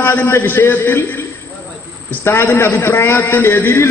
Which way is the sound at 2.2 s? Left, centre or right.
Left.